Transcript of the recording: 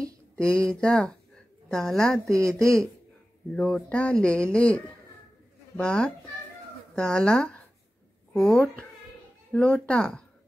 दे जा, ताला दे दे, लोटा ले ले। बात, ताला, कोट, लोटा।